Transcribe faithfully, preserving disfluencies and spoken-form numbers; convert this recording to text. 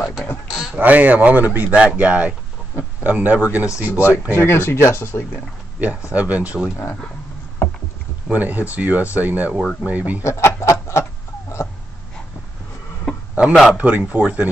Black Panther. I am. I'm gonna be that guy. I'm never gonna see Black Panther. So, so you're gonna see Justice League then? Yes, eventually. Okay. When it hits the U S A Network, maybe. I'm not putting forth any.